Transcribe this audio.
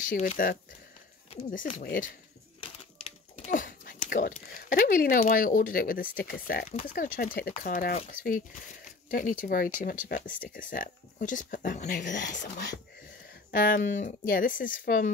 Issue with the... Oh, this is weird. Oh my god. I don't really know why I ordered it with a sticker set. I'm just going to try and take the card out because we don't need to worry too much about the sticker set. We'll just put that one over there somewhere. Yeah, this is from